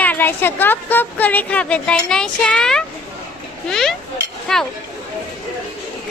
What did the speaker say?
আর আয়শা গপ গপ করে খাবে, তাই না আয়শা? খাও।